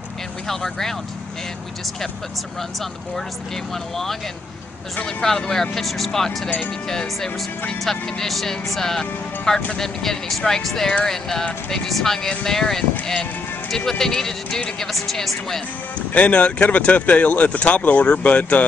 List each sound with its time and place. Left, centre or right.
0.5 s speech: centre
3.9 s speech: centre
16.1 s speech: left